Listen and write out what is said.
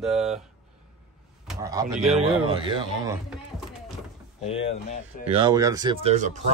All right, hop in there. Yeah, the mat test. Yeah, we got to see if there's a problem.